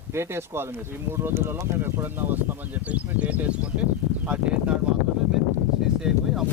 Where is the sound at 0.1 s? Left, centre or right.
Right; by 3.7 s centre.